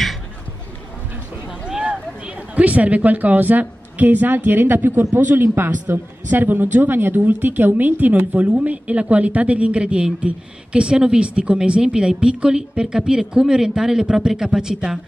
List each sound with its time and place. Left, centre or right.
1.9 s speech: right
8.5 s a woman's voice: right